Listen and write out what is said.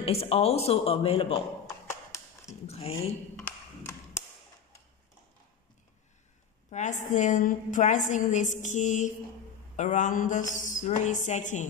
Is also available. Okay. Pressing this key around 3 seconds.